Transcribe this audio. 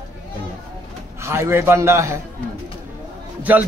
Highway बनना है, जल।